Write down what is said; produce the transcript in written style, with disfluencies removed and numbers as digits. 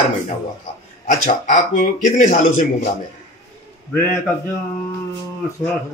महीना हुआ था। अच्छा, आप कितने सालों से मुंब्रा में हैं? मैं कम से कम 16।